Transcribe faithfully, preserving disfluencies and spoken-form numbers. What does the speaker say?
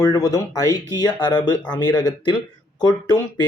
முழுவதும் ஐக்கிய அரபு அமீரகத்தில் கொட்டும்.